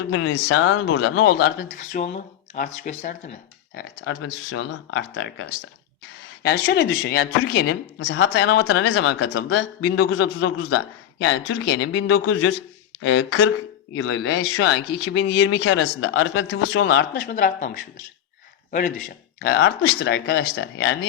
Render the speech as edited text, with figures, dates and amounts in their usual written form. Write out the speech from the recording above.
Milyon insan burada. Ne oldu? Aritmetik nüfus yoğunluğu artış gösterdi mi? Evet. Aritmetik nüfus yoğunluğu arttı arkadaşlar. Yani şöyle düşün. Yani Türkiye'nin mesela Hatay Anavatan'a ne zaman katıldı? 1939'da. Yani Türkiye'nin 1940 yılı ile şu anki 2022 arasında aritmetik nüfus yoğunluğu artmış mıdır, artmamış mıdır? Öyle düşün. Yani artmıştır arkadaşlar. Yani.